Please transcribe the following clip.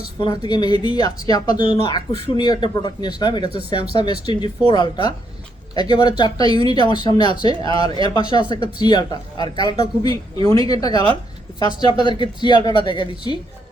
ফোনহাট থেকে মেহেদি। আজকে আপনাদের জন্য আকর্ষণীয় একটা প্রোডাক্ট নিয়ে আসলাম। এটা হচ্ছে স্যামসাং S24 ultra. একেবারে চারটা ইউনিট আমার সামনে আছে, আর এর পাশে আছে একটা 3 আলট্রা। আর কালারটা খুবই ইউনিক একটা কালার। ফার্স্টে আপনাদেরকে 3 আলট্রাটা দেখা দিচ্ছি।